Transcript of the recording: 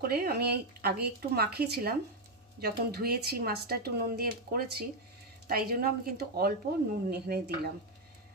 করে আমি আগে একটু মাখিয়েছিলাম, যখন ধুয়েছি মাছটা একটু নুন দিয়ে করেছি, তাই জন্য আমি কিন্তু অল্প নুন এখানে দিলাম।